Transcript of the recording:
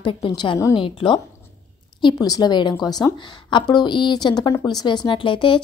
పెట్టుంచాను నీటిలో ఈ పులుసులో వేయడం కోసం. అప్పుడు ఈ చింతపండు పులుసు వేసినట్లయితే.